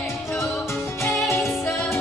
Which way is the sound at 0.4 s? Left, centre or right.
Left.